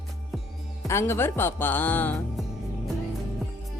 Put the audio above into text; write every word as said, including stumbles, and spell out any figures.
அங்க பாரு பாப்பா.